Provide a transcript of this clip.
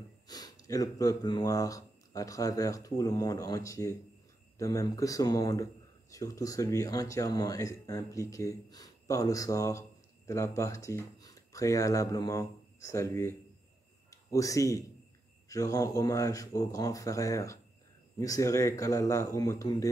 Et le peuple noir à travers tout le monde entier, de même que ce monde, surtout celui entièrement impliqué par le sort de la partie préalablement saluée. Aussi, je rends hommage au grand frère Nyuserre Kalala Omotunde.